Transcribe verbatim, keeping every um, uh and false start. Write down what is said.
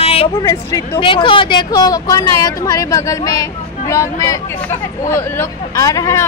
देखो देखो कौन आया तुम्हारे बगल में, ब्लॉग में वो लोग आ रहा है।